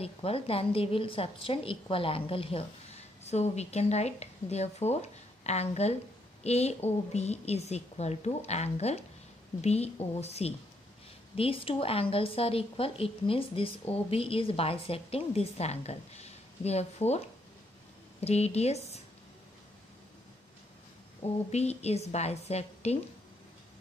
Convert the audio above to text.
Equal, then they will subtend equal angle here. So we can write, therefore angle AOB is equal to angle BOC. These two angles are equal, it means this OB is bisecting this angle. Therefore radius OB is bisecting